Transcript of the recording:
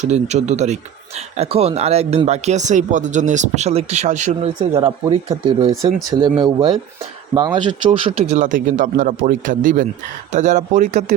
দিন 14 তারিখ। এখন আর একদিন বাকি আছে। এই পদের জন্য স্পেশাল একটি সাজেশন রয়েছে। যারা পরীক্ষার্থী রয়েছেন, ছেলে মেয়ে উভয়, বাংলাদেশের 64 জেলাতে কিন্তু আপনারা পরীক্ষা দিবেন। তাই যারা পরীক্ষার্থী